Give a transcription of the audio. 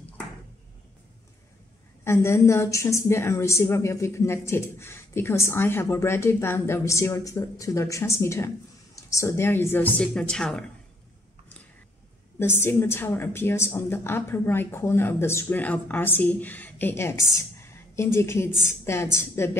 And then the transmitter and receiver will be connected because I have already bound the receiver to the transmitter. So there is a signal tower. The signal tower appears on the upper right corner of the screen of RCAX, indicates that the